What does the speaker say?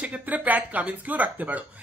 সেক্ষেত্রে প্যাট কামিন্সকেও রাখতে পারো।